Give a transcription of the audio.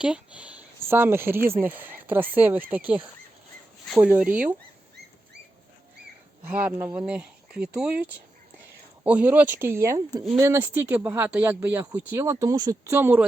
Самих різних красивих таких кольорів. Гарно вони квітують. Огірочки є, не настільки багато, як би я хотіла, тому що в цьому році.